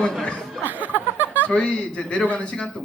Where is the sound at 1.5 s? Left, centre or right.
Centre.